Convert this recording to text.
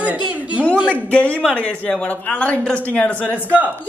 മൂന്ന് ഗെയിമാണ് ഗൈസ് ചെയ്യാൻ പോണത്. വളരെ ഇൻട്രസ്റ്റിംഗ് ആണ്. So let's go.